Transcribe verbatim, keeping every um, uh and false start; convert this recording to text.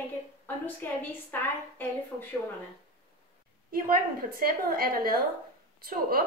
Og nu skal jeg vise dig alle funktionerne. I ryggen på tæppet er der lavet to.